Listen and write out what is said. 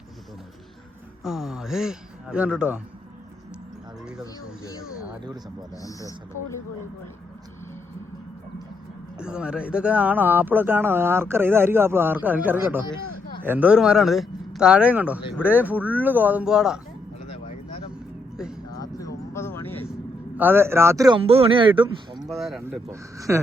ആ, അതേ, ഇത് കണ്ടോ? ആ വീടൊന്ന് സൂം ചെയ്തേക്കെ. അടിപൊളി സംഭവമല്ലേ? നല്ല രസമല്ലേ? പൊളി പൊളി പൊളി. ഇതൊക്കെ മരം, ഇതൊക്കെ ആണോ ആപ്പിളൊക്കെ ആണോ? ആർക്കറിയാം, ഇതായിരിക്കും ആപ്പിൾ, ആർക്കാ എനിക്കറിയാം കേട്ടോ. എന്തോ ഒരു മരമാണ് ഇത്. താഴെയും കണ്ടോ, ഇവിടെയും ഫുള്ള് ഗോതമ്പ് പാടാ. അല്ലതെ, വൈകുന്നേരം രാത്രി 9 മണിയായി. അതെ, രാത്രി 9 മണിയായിട്ടും. 9:02 ഇപ്പം.